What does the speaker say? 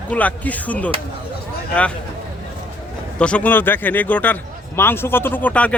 গুলা কি সুন্দর। দর্শক বন্ধুরা দেখেন এই গরুটার মাংস কতটুকু টার্গেট।